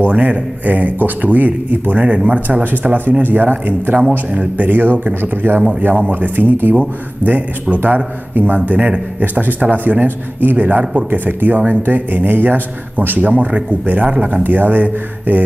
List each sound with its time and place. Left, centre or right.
0.1 s a man's voice: right
4.3 s speech: right
4.6 s a man's voice: right